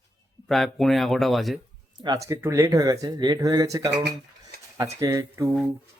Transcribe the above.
প্রায় 10:45 বাজে। আজকে একটু লেট হয়ে গেছে। লেট হয়ে গেছে কারণ আজকে একটু